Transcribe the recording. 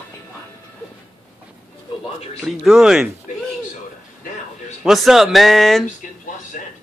What are you doing? What's up, man?